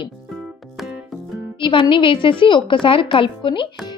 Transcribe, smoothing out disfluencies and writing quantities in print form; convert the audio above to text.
ఇవన్నీ వేసేసి ఒక్కసారి కలుపుకొని.